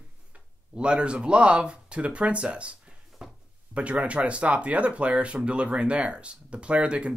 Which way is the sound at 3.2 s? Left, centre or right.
Centre.